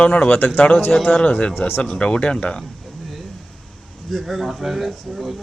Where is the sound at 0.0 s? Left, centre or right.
Left.